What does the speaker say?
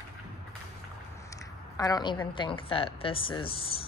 I don't even think that this is